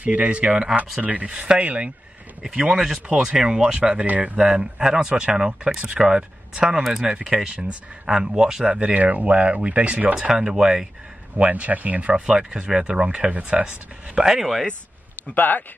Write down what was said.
Few days ago and absolutely failing. If you want to just pause here and watch that video, then head onto our channel, click subscribe, turn on those notifications, and watch that video where we basically got turned away when checking in for our flight because we had the wrong COVID test. But anyways, I'm back.